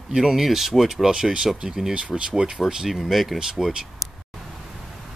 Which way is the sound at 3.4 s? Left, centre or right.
Centre.